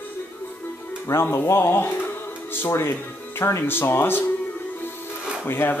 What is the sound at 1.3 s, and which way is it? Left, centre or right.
Speech, left.